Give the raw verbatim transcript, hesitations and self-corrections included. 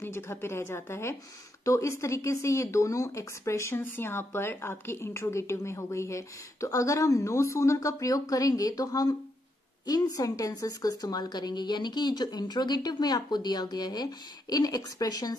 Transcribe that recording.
जगह पे रह जाता है। तो इस तरीके से ये दोनों एक्सप्रेशंस यहाँ पर आपकी इंट्रोगेटिव में हो गई है। तो अगर हम नो सूनर का प्रयोग करेंगे तो हम इन सेंटेंसेस का इस्तेमाल करेंगे, यानी कि जो इंट्रोगेटिव में आपको दिया गया है इन एक्सप्रेशंस।